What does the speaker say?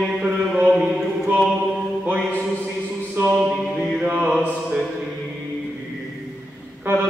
Prvom i drugom, koji su s Isusom bili raspeti. Kada